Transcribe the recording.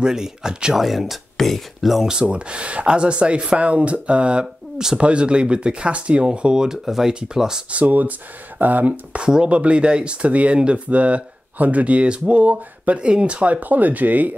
Really a giant, big, long sword. As I say, found supposedly with the Castillon hoard of 80 plus swords, probably dates to the end of the 100 Years' War, but in typology,